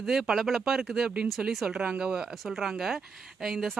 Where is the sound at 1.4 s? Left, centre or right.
Right.